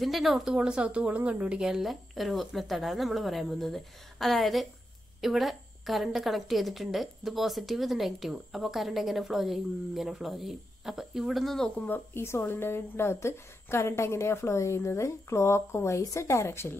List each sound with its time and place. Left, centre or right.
0.0 s a woman's voice: centre
11.9 s a woman's voice: left